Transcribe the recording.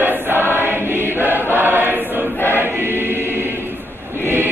Sein, Liebe weiß und vergibt.